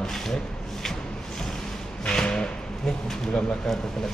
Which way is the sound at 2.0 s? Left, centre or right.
Left.